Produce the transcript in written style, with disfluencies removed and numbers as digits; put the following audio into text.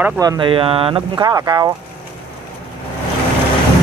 Đất lên thì nó cũng khá là cao.